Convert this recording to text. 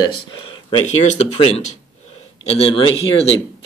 This. Right here is the print, and then right here they